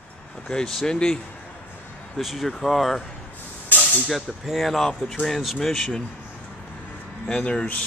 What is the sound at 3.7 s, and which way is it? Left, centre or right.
Hiss, left.